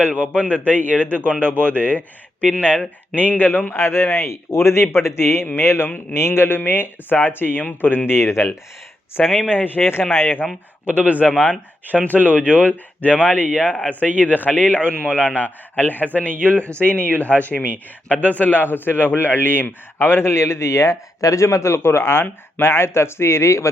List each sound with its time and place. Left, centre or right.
0.2 s speech: right
0.9 s speech: left
3.2 s a man's voice: left
3.8 s a man's voice: left
6.6 s a man's voice: left
9.4 s a man's voice: left
10.8 s speech: right
12.2 s a man's voice: left